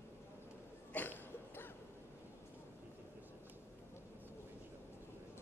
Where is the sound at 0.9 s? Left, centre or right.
Left.